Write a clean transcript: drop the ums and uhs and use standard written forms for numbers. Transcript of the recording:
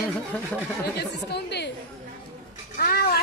Ele quer se esconder. Ah, eu